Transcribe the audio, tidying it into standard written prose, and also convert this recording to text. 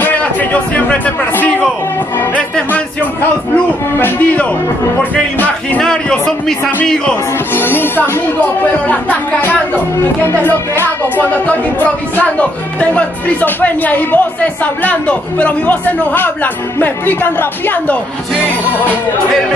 Veas que yo siempre te persigo. Este es Mansion House Blue vendido, porque imaginarios son mis amigos. Mis amigos, pero la estás cagando. ¿Entiendes lo que hago cuando estoy improvisando? Tengo esquizofrenia y voces hablando, pero mis voces no hablan, me explican rapeando. Sí, el